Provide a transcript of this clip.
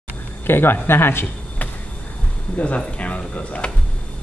Okay, go on. Now Hachi. It goes off the camera, it goes off.